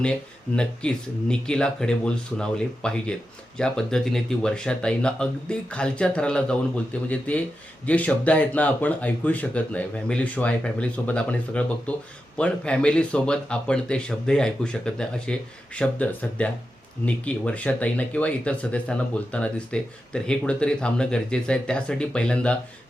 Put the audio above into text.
नक्कीच निकीला खडे बोल सुनावले पाहिजेत. ज्या पद्धतीने ती वर्षाताईंना अगदी खालच्या थराला जाऊन बोलते, म्हणजे ते जे शब्द आहेत ना, आपण ऐकूही शकत नाही. फॅमिली शो आहे, फॅमिलीसोबत आपण हे सगळं बघतो, पण फॅमिलीसोबत आपण ते शब्दही ऐकू शकत नाही. असे शब्द सध्या निकी वर्षाताईंना किंवा इतर सदस्यांना बोलताना दिसते. तर हे कुठेतरी थांबणं गरजेचं आहे. त्यासाठी पहिल्यांदा